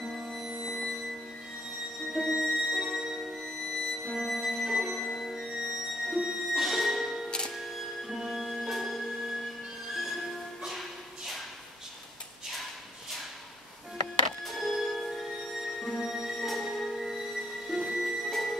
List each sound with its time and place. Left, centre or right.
2.1 s music: centre
3.4 s music: centre
7.2 s music: centre
7.5 s music: centre
14.4 s music: centre